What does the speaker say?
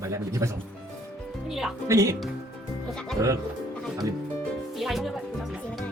ใบแรกมันอยู่ที่ใบสอง ไม่มีเลยเหรอ ไม่มี เออทำดิ สีอะไรต้องเลือกด้วยคุณชอบสีอะไร สีอะไรก็ได้